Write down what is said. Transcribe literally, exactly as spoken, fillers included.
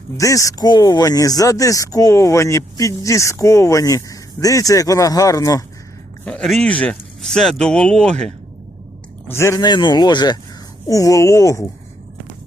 Дисковані, задисковані, піддисковані. Дивіться, як вона гарно ріже все до вологи. Зернину ложе у вологу.